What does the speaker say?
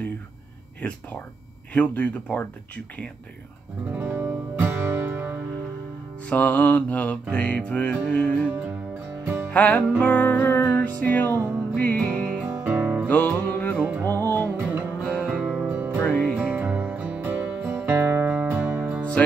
Do his part. He'll do the part that you can't do. Son of David, have mercy on me, the little woman prayed.